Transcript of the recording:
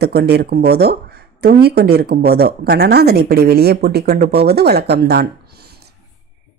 கொண்டிருக்கும் போதோ தூங்கிக் கொண்டிருக்கும் போதோ கணநாதன் இப்படி வெளியே பூட்டிக் கொண்டு போவது வழக்கம்தான்.